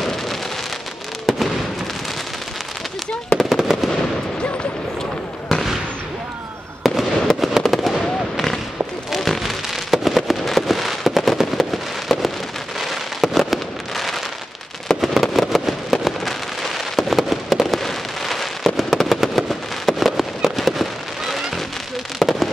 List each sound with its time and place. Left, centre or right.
0.0 s rain: centre
1.3 s fireworks: centre
3.3 s a sound: centre
5.5 s fireworks: centre
6.8 s fireworks: centre
9.1 s fireworks: centre
14.9 s a sound: centre
15.2 s fireworks: centre
18.9 s a sound: centre
20.2 s fireworks: centre
22.2 s fireworks: centre